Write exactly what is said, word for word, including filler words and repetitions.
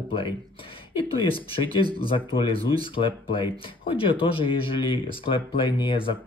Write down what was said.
Play. I tu jest przycisk Zaktualizuj sklep Play. Chodzi o to, że jeżeli sklep Play nie jest